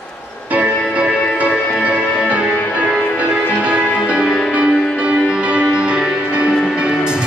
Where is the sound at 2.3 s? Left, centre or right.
Centre.